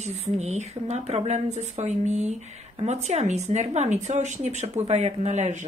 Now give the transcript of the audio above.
Z nich ma problem ze swoimi emocjami, z nerwami, coś nie przepływa jak należy.